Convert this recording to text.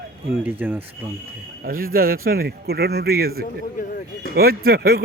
Indigenous প্রান্তে। আশিস দা, দেখছো নি কোটান উঠে গেছে ওই তো।